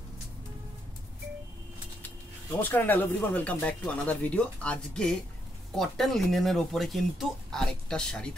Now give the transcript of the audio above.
নমস্কার and hello everyone, welcome back to another video. আজকে cotton লিনেনের ওপরে কিন্তু আরেকটা শাড়ি।